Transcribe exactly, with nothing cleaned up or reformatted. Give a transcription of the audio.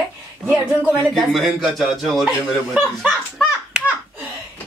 ये अर्जुन को मैंने दस मैं इनका चाचा हूँ और ये मेरे भतीजे।